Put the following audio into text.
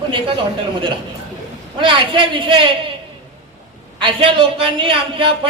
पण एकाच हॉटेलमध्ये राहतो. म्हणजे अशा विषय अशा लोकांनी आमच्या.